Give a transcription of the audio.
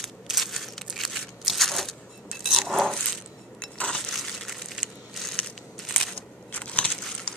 (no speech)